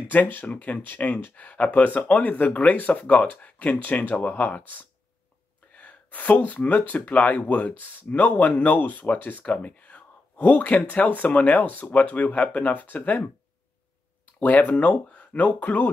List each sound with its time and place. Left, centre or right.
0.1 s speech: left
14.4 s speech: left